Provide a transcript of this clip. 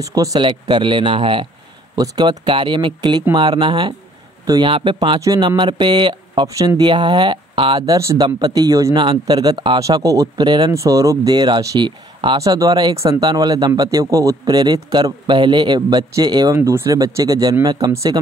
इसको सेलेक्ट कर लेना है। उसके बाद कार्य में क्लिक मारना है। तो यहाँ पे पाँचवें नंबर पे ऑप्शन दिया है आदर्श दंपति योजना अंतर्गत आशा को उत्प्रेरण स्वरूप दे राशि। आशा द्वारा एक संतान वाले दंपतियों को उत्प्रेरित कर पहले बच्चे एवं दूसरे बच्चे के जन्म में कम से कम।